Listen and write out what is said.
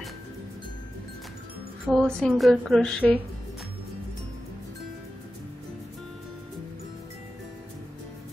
4 single crochet.